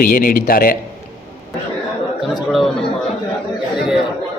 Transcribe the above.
ನೀಡಿದ್ದಾರೆ. ಕನಸುಗಳು ನಮ್ಮ ಎದುರಿಗೆ.